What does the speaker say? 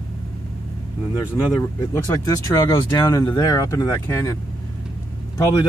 And then there's another, it looks like this trail goes down into there, up into that canyon. Probably